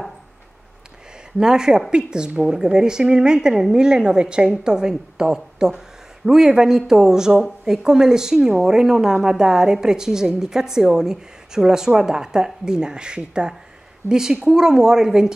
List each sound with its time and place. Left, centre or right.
1.4 s a woman's voice: centre